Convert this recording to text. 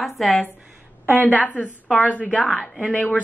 Process, and that's as far as we got. And they were